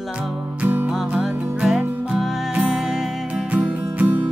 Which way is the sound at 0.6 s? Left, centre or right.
Right.